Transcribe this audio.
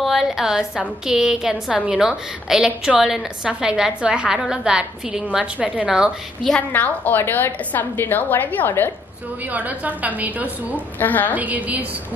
Some cake and some, you know, Electral and stuff like that. So I had all of that, feeling much better now. We have now ordered some dinner. What have we ordered? So we ordered some tomato soup. They give these